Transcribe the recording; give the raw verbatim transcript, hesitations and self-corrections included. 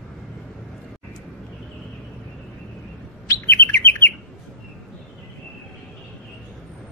(no speech)